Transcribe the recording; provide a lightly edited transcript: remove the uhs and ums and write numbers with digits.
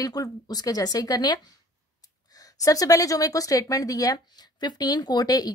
बिल्कुल उसके जैसे ही करने हैं। सबसे पहले जो मेरे को स्टेटमेंट दी है 15 कोट ए।